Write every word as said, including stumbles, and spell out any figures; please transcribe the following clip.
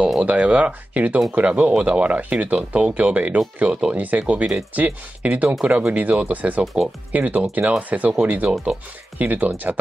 小田原、ヒルトンクラブ小田原、ヒルトン東京ベイ、ロック京都、ニセコビレッジ、ヒルトンクラブリゾート瀬底、ヒルトン沖縄瀬底リゾート、ヒルトン北